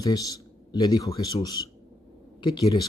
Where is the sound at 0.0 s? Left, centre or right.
Centre.